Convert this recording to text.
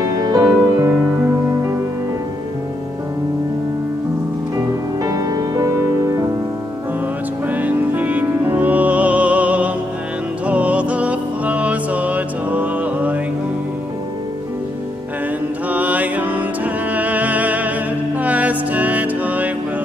But when he come and all the flowers are dying, and I am dead, as dead I well.